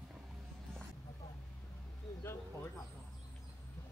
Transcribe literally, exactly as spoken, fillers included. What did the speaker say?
这样口会卡住。